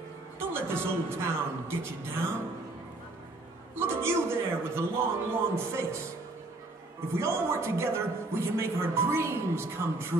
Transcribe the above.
Don't let this old town get you down. Look at you there with the long, long face. If we all work together, we can make our dreams come true.